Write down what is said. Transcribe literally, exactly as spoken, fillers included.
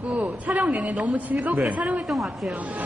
촬영 내내 너무 즐겁게 네. 촬영했던 것 같아요.